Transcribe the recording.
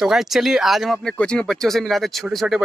तो गाइस चलिए आज हम अपने कोचिंग में बच्चों से मिलाते हैं, छोटे छोटे।